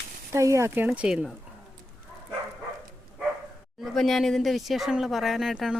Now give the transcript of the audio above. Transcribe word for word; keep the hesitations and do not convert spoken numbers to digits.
തൈയാക്കുകയാണ് ചെയ്യുന്നത്. ഇന്നിപ്പോൾ ഞാൻ ഇതിന്റെ വിശേഷങ്ങൾ പറയാനായിട്ടാണ്.